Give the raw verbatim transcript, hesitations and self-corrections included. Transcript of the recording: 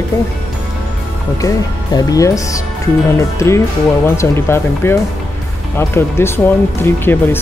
Okay, A B S two hundred three over one seventy-five ampere. After this one, three cable is